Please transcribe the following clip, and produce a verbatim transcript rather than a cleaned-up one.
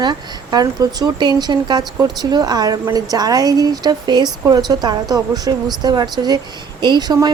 কারণ প্রচুর টেনশন কাজ করছিল। আর মানে যারা এই জিনিসটা ফেস করেছো তারা তো অবশ্যই বুঝতে পারছো যে এই সময়।